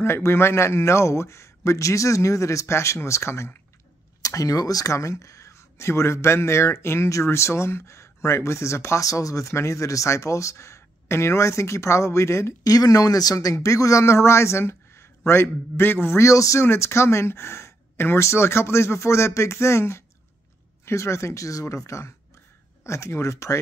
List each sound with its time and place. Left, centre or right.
0.0 s speech: left
4.2 s speech: left
12.7 s speech: left
16.2 s speech: left
16.6 s speech: left